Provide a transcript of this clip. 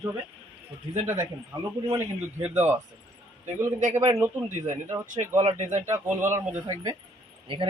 হবে। তো ডিজাইনটা দেখেন, ভালো পরিমাণে কিন্তু ঘের দেওয়া আছে। তো এগুলো কিন্তু একেবারে নতুন ডিজাইন। এটা হচ্ছে গলার ডিজাইনটা গোল গলার মধ্যে থাকবে। এখানে।